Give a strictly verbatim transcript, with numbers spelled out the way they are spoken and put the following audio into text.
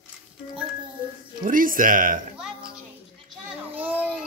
What is that?